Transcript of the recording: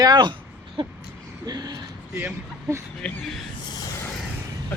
ยว เตรียม